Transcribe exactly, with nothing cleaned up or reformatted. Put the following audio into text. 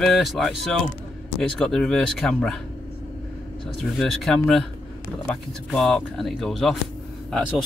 Reverse like so, it's got the reverse camera. So that's the reverse camera. Put that back into park and it goes off. Uh, it's also